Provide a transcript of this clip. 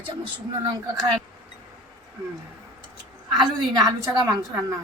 চামচ শুকনো লঙ্কা খায়। আলু দিই না, আলু ছাড়া মাংস রান্না।